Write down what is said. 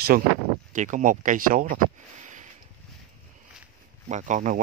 Xuân chỉ có 1 cây số thôi. Bà con.